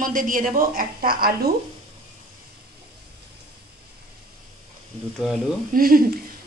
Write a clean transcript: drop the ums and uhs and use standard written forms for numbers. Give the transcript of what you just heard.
মধ্যে দিয়ে দেবো একটা আলু, দুটো আলু।